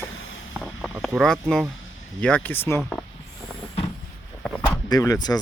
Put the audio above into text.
Акуратно, якісно дивляться.